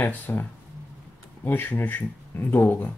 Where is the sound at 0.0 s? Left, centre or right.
Left.